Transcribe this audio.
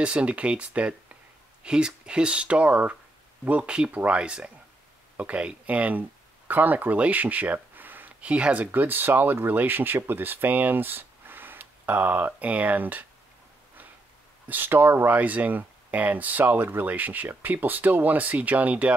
This indicates that his star will keep rising. Okay, and karmic relationship, he has a good solid relationship with his fans, and star rising and solid relationship. People still want to see Johnny Depp.